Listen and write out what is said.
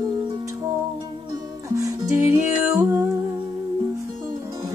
Told? Did you earn the fool?